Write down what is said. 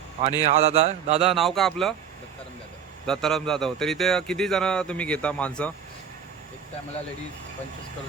आणि हा दादा आहे. दादा, नाव का आपलं? दत्ताराम जाधव. दत्ताराम जाधव. तर इथे किती जण तुम्ही घेता माणसं? एक टायमाला लेडीज 25 करून.